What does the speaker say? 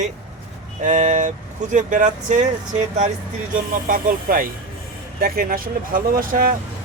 খুঁজে বেড়াচ্ছে, সে তার স্ত্রীর জন্য পাগল প্রায়। দেখেন, আসলে ভালোবাসা।